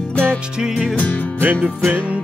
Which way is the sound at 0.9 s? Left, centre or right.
Left.